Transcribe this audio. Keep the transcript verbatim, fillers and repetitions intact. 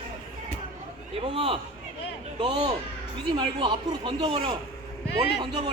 예범아, 너 주지 말고 앞으로 던져버려. 멀리 던져버려.